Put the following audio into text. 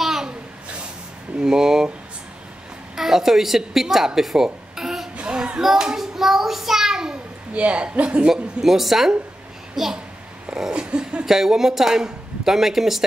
More. I thought you said pita before. Mosan. Yeah. Mosan? Yeah. Okay, one more time. Don't make a mistake.